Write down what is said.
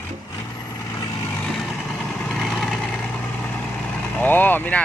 อ๋อมีหน้า